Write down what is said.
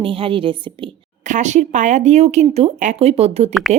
Nihari recipe. খাসির পায়া দিয়েও কিন্তু একই পদ্ধতিতে।